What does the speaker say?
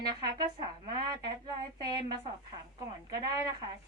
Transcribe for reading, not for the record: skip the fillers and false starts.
นะคะก็สามารถ add ไลน์เฟซมาสอบถามก่อนก็ได้นะคะ